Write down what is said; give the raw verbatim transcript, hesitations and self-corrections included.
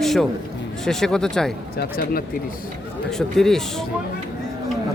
একশো। শেষে কত চাই? চাচ্ছে আপনার তিরিশ। একশো তিরিশ।